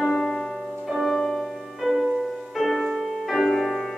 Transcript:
(no speech)